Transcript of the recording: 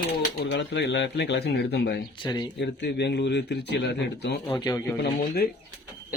ஒரு காலத்துல எல்லா இடத்துலயும் கலெக்ஷன் எடுத்தோம் பாய். சரி. எடுத்து பெங்களூரு, திருச்சி எல்லாத்தையும் எடுத்தோம். Okay okay. இப்போ நம்ம வந்து.